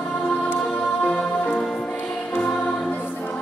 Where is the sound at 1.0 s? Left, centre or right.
Left.